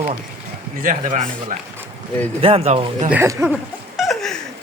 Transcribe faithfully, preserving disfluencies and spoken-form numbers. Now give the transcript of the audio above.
নিজের হাতে বানানো গুলা। এই যে। ধ্যান যাও।